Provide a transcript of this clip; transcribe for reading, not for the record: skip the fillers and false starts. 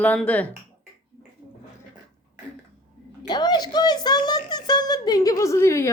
Sallandı. Yavaş koy, sallandı sallandı. Denge bozuluyor.